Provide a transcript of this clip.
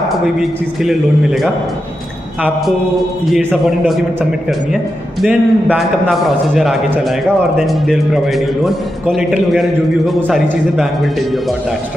आपको कोई भी एक चीज़ के लिए लोन मिलेगा, आपको ये supporting document submit करनी है, then bank अपना प्रोसीजर आगे चलाएगा और then they will provide you loan. Collateral वगैरह जो भी होगा वो सारी चीज़ें bank will tell you about that.